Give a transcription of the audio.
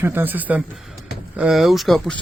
Ten system łóżka opuszczenia.